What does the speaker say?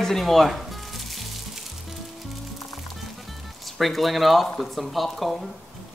Anymore. Sprinkling it off with some popcorn.